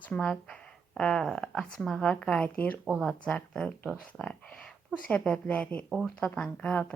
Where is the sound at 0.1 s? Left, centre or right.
Centre.